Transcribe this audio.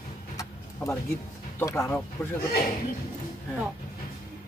আবার গীত তটা আরো পরিষ্কার করতে হবে। হ্যাঁ।